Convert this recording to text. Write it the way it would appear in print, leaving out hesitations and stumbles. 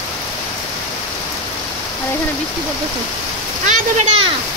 আর এখানে বৃষ্টি পড়তেছে। আদে বেটা।